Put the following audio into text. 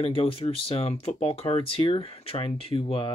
Going to go through some football cards here, trying to